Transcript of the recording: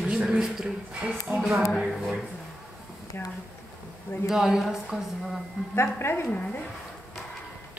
Не быстрый. Спасибо. Ага. Я вот Да, я рассказывала. Так правильно, да?